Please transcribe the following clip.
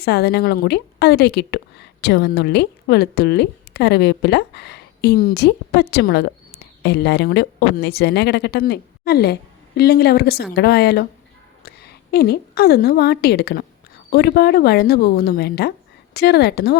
സാധനങ്ങളും കൂടി അതിലേക്കിട്ടു. ചുവന്നുള്ളി, വെളുത്തുള്ളി, കറിവേപ്പില, ഇഞ്ചി, പച്ചമുളക് എല്ലാവരും കൂടി ഒന്നിച്ച് തന്നെ കിടക്കട്ടെന്നേ, അല്ലേ? ഇല്ലെങ്കിൽ അവർക്ക് സങ്കടമായാലോ. ഇനി അതൊന്ന് വാട്ടിയെടുക്കണം. ഒരുപാട് വഴന്നു പോകുമൊന്നും വേണ്ട, ചെറുതായിട്ടൊന്ന്.